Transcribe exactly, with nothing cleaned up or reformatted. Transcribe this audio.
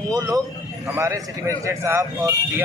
वो लोग हमारे सिटी मजिस्ट्रेट साहब और डी।